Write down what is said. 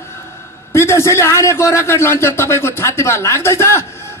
विदेशीले हानेको rocket launcher तपाईँको छातीमा लाग्दैछ।